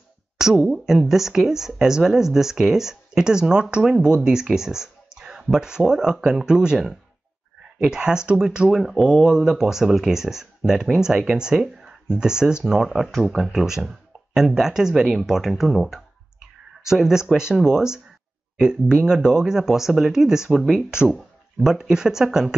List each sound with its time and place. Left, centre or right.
0.4 s speech: centre
7.8 s speech: centre